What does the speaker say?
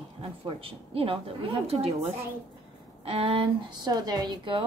Unfortunate, you know, that we have to deal with. And so there you go.